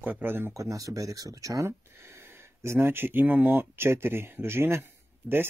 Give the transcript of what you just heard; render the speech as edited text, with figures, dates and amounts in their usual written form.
Koje prodajemo kod nas u Bedexu u dućanu. Znači imamo četiri dužine, 10.